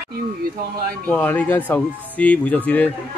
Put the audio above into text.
鯛魚湯拉麵。哇！呢間壽司會壽司咧。